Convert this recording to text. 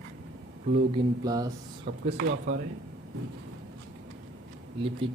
ফ্লুগিন plus সব কিছু অফারে। লিপি।